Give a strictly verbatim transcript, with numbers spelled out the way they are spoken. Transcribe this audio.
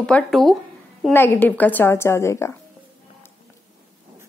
ऊपर to negative का charge आ जाएगा।